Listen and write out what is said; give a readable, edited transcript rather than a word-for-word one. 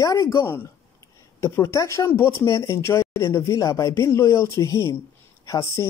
Kyari gone, the protection both men enjoyed in the villa by being loyal to him has since.